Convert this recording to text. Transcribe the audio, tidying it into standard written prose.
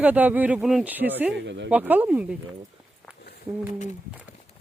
Kadar böyle bunun çiçesi. Kadar Bakalım mı bir? Ya bak.